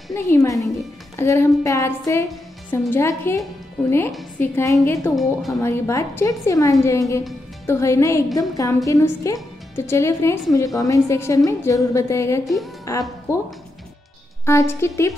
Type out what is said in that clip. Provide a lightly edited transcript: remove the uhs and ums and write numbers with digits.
नहीं मानेंगे। अगर हम प्यार से समझा के उन्हें सिखाएंगे तो वो हमारी बात झट से मान जाएंगे। तो है ना एकदम काम के नुस्खे। तो चलिए फ्रेंड्स, मुझे कमेंट सेक्शन में ज़रूर बताइएगा कि आपको आज की टिप्स।